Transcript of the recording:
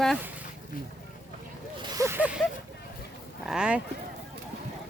ไป